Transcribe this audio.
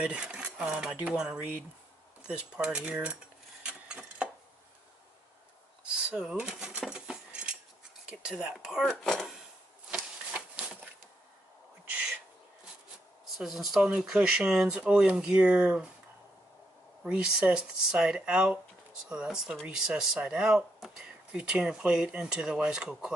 I do want to read this part here. So, get to that part, which says install new cushions, OEM gear, recessed side out. So that's the recessed side out. Retainer plate into the Wiseco.